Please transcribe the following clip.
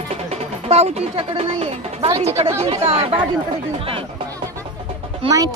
पावतीच्याकडे नाहीये, बाबींकडे दिलता, बाबींकडे दिलता. माहित.